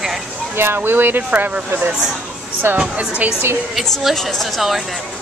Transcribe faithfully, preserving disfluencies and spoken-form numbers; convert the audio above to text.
Yeah, we waited forever for this. So, is it tasty? It's delicious, so it's all worth it.